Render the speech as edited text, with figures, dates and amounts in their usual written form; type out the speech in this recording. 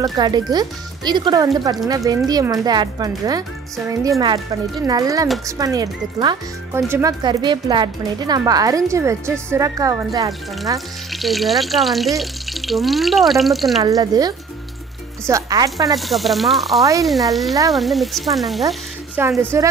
கடுகு, இது கூட வந்து பார்த்திங்கன்னா வெந்தயம் வந்து ஆட் பண்ணுறேன். ஸோ வெந்தயம் ஆட் பண்ணிவிட்டு நல்லா மிக்ஸ் பண்ணி எடுத்துக்கலாம். கொஞ்சமாக கருவேப்பிலை ஆட் பண்ணிவிட்டு நம்ம அரிஞ்சு வச்சு சுரக்காய் வந்து ஆட் பண்ணலாம். ஸோ சுரக்காய் வந்து ரொம்ப உடம்புக்கு நல்லது. ஸோ ஆட் பண்ணதுக்கப்புறமா ஆயில் நல்லா வந்து மிக்ஸ் பண்ணுங்க. ஸோ அந்த